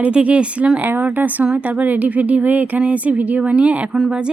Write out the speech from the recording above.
বাড়ি থেকে এসেছিলাম 11টার সময়, তারপর রেডি ফেডি হয়ে এখানে এসে ভিডিও বানিয়ে এখন বাজে।